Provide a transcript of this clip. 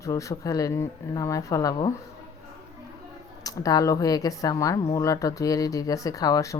ঝোল শুকালে নামায় ফেলাবো। ডালও হয়ে গেছে আমার, মূলাটা ধুয়ে রেডি গেছে খাওয়ার সময়।